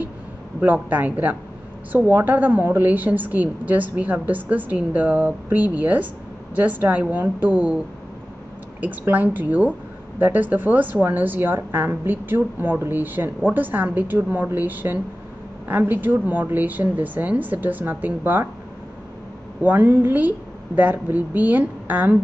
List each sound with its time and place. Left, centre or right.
0.8 s speech: right
8.8 s speech: right
19.6 s speech: right